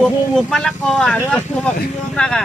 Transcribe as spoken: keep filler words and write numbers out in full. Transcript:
ปลูกมะละกอหรือว่าปลูกบักฮวงนะคะ